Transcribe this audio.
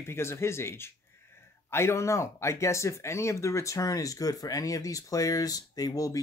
Because of his age. I don't know. I guess if any of the return is good for any of these players, they will be